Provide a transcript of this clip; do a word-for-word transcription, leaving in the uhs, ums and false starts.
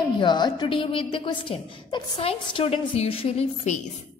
I'm here to deal with the question that science students usually face.